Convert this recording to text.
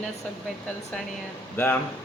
અશોકભાઈ તલસાણિયા. ગામ?